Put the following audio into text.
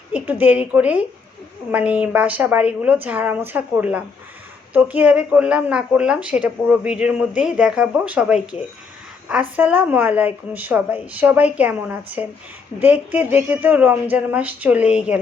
একটু দেরি করেই মানে বাসা বাড়িগুলো ঝাড়া মোছা করলাম। তো কীভাবে করলাম না করলাম সেটা পুরো ভিডিওর মধ্যেই দেখাবো সবাইকে। আসসালামু আলাইকুম সবাই কেমন আছেন? দেখতে দেখতে তো রমজান মাস চলেই গেল।